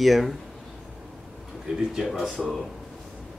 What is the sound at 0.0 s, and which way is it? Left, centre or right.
Speech, centre.